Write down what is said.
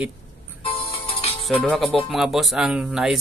So duha ka buok mga boss ang naay.